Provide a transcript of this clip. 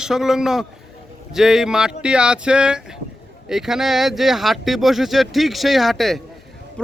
সংলগ্ন যেই মাঠটি আছে, এখানে যে হাটটি বসেছে ঠিক সেই হাটে।